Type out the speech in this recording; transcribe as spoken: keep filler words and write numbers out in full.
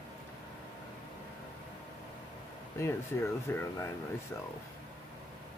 I think it's zero zero nine myself.